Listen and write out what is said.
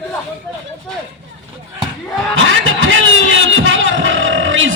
And the power is.